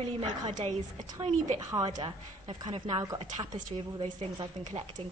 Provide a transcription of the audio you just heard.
Really make our days a tiny bit harder. I've kind of now got a tapestry of all those things I've been collecting.